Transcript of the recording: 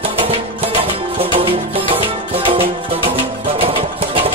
(no speech)